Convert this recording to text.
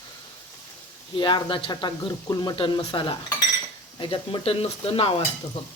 ही अर्धा छटाक घरकुल मटण मसाला. याच्यात मटण नसतं, नाव असतं फक्त.